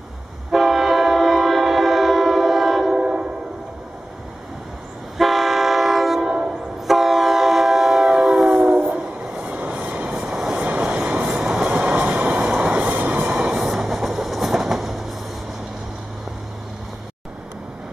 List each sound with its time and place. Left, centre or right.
0.5 s train: centre
5.1 s train: centre
8.5 s train: centre
10.6 s vehicle: right
11.0 s train: right; by 15.0 s centre